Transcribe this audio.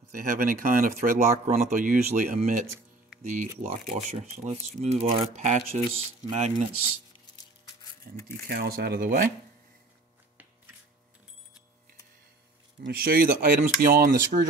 If they have any kind of thread locker on it, they'll usually emit the Lockwasher. So let's move our patches, magnets, and decals out of the way. I'm going to show you the items beyond the screwdriver.